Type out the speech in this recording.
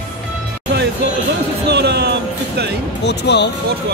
As long as it's not 15 or 12. Or 12.